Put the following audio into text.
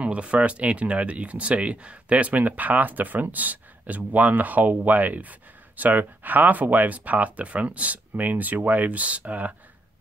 Or the first antinode that you can see, that's when the path difference is one whole wave. So half a wave's path difference means your waves are